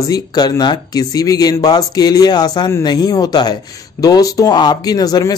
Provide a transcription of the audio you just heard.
करना किसी भी गेंदबाज के लिए आसान नहीं होता है। दोस्तों, आपकी नज़र में